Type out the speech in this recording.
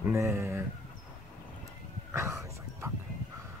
Nah. It's like, fuck.